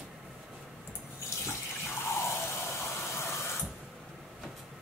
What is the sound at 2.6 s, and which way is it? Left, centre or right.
Vehicle, left.